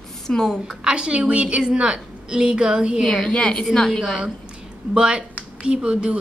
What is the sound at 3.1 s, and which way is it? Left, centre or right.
Speech, left.